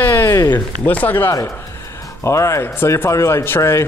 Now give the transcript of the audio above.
Let's talk about it. All right, so you're probably like, Trey,